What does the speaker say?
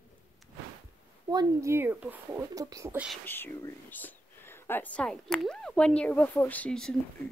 1 year before the plushie series. Alright, sorry. 1 year before season 8.